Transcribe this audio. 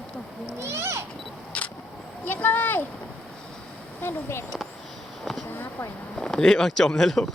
เย็บเลย แม่ดูเบ็ด ช้าปล่อยน้อง รีบวางจมนะลูก